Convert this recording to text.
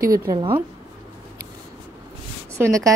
விட்டுறலாம். ஸோ இந்த